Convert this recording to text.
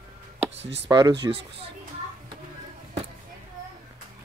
Você dispara os discos.